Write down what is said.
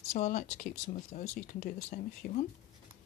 So I like to keep some of those. You can do the same if you want.